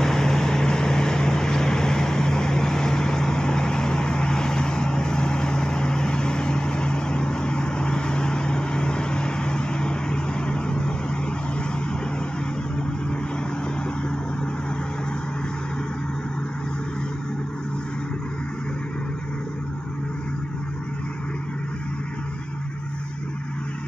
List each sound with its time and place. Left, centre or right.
0.0 s vehicle: centre